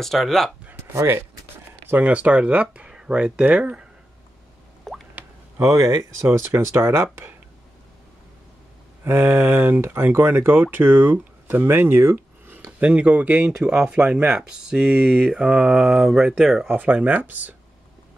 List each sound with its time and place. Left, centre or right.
0.0 s speech: centre
0.9 s speech: right
1.9 s speech: centre
4.9 s drip: centre
5.6 s speech: right
6.3 s speech: right
9.0 s speech: right
12.7 s speech: centre
16.6 s speech: right